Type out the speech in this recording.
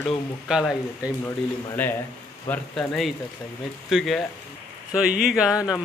2:45 ಆಗಿದೆ ಟೈಮ್. ನೋಡಿ ಇಲ್ಲಿ ಮಳೆ ಬರ್ತಾನೆ ಐತೆ ಮೆತ್ತಗೆ. ಸೊ ಈಗ ನಮ್ಮ.